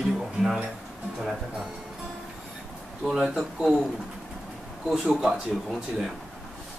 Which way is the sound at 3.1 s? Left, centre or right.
Centre.